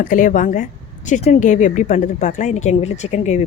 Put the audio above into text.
மக்களே வாங்க, chicken gravy எப்படி பண்ணுறதுன்னு பார்க்கலாம். இன்றைக்கி எங்கள் வீட்டில் சிக்கன் கிரேவி.